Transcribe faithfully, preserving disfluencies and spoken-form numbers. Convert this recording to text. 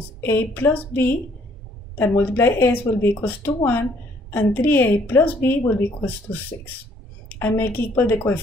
A plus B, that multiply S will be equals to one, and three A plus B will be equals to six. I make equal the coefficient.